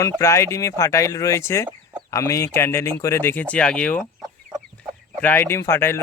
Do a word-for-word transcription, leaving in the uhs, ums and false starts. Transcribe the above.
প্রায় ডিমই ফার্টাইল রয়েছে, আমি ক্যান্ডেলিং করে দেখেছি আগেও, প্রায় ডিম ফার্টাইল।